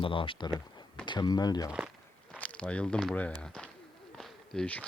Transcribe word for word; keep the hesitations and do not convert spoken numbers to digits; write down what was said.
Ağaçları mükemmel ya. Bayıldım buraya ya. Değişik.